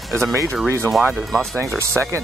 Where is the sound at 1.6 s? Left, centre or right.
Right.